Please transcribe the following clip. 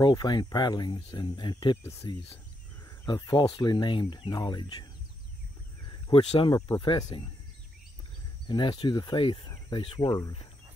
Profane prattlings and antipathies of falsely named knowledge, which some are professing, and as to the faith they swerve.